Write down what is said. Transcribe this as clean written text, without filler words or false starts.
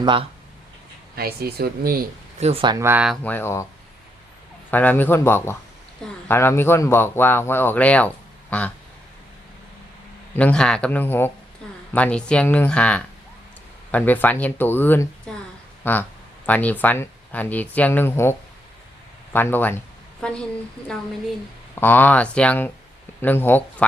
บ่ให้สี่ชุดมีคือฝันว่าหวยออก ฝันว่ามีคนบอกบ่ จ้า ฝันว่ามีคนบอกว่าหวยออกแล้ว15 กับ 16 จ้า บัดนี้เสี่ยง 15 ฝันไปฝันเห็นตัวอื่น จ้า ฝันนี้ฝัน อันนี้เสี่ยง 16 ฝันบ่วันนี้ ฝันเห็นน้องไมลิน อ๋อ เสี่ยง 16 ฝั